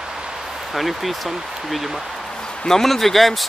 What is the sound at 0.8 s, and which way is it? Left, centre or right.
Speech, centre.